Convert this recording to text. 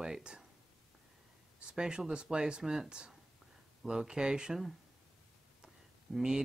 Spatial displacement, location,